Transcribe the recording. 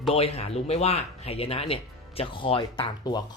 โดยหารู้ไหมว่าหายนะเนี่ยจะคอยตามตัว